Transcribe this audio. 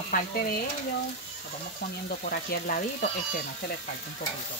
Parte de ellos, lo vamos poniendo por aquí al ladito. Este no, se le falta un poquito.